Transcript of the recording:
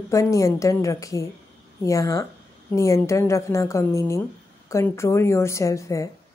पर नियंत्रण रखिए। यहाँ नियंत्रण रखना का meaning control yourself है।